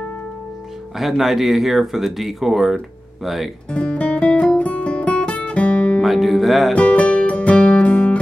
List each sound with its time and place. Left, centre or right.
0.9 s speech: centre
3.7 s music: left
6.0 s speech: centre
6.7 s music: left